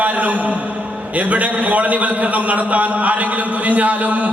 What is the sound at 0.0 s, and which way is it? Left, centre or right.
A man's voice, right.